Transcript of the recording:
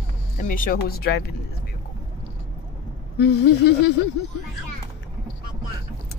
Let me show who's driving this vehicle.